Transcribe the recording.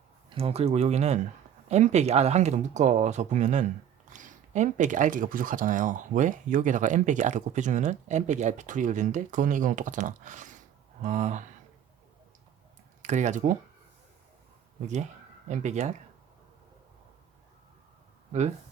그리고 여기는 n 빼기 r 한 개도 묶어서 보면은 n 빼기 r개가 부족하잖아요. 왜? 여기에다가 n 빼기 r을 곱해주면은 n 빼기 r factorial 되는데 그거는 이거랑 똑같잖아. 아, 그래가지고 여기에 n 빼기 r을.